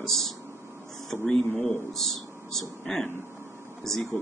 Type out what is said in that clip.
Us 3 moles. So N is equal